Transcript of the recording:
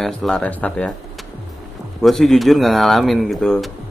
Setelah restart ya. Gue sih jujur nggak ngalamin gitu.